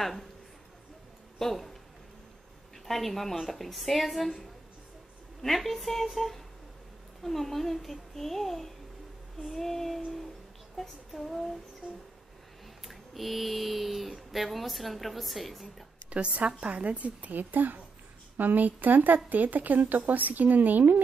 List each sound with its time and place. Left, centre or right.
0.0 s a child's voice: centre
1.4 s speech: centre
2.9 s a child's voice: centre
12.8 s speech: centre
16.1 s a woman's voice: right